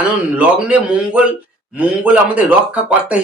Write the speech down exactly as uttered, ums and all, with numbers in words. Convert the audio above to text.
কারণ লগ্নে মঙ্গল, মঙ্গল আমাদের রক্ষাকর্তা।